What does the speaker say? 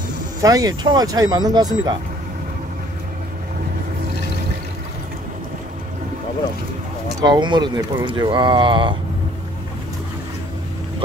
사장님, 총알 차이 맞는 것 같습니다. 가오 멀었네, 언제. 와.